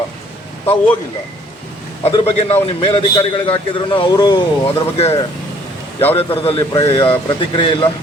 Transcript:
ತಾವು ಹೋಗಿಲ್ಲ. ಅದ್ರ ಬಗ್ಗೆ ನಾವು ನಿಮ್ಮ ಮೇಲಧಿಕಾರಿಗಳಿಗೆ ಹಾಕಿದ್ರು ಅವರು ಅದ್ರ ಬಗ್ಗೆ ಯಾವುದೇ ಥರದಲ್ಲಿ ಪ್ರತಿಕ್ರಿಯೆ ಇಲ್ಲ.